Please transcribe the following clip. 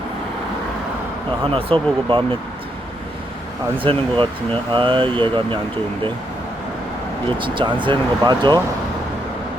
하나 써보고 마음에 안 새는 것 같으면, 아, 예감이 안 좋은데, 이거 진짜 안 새는 거 맞아?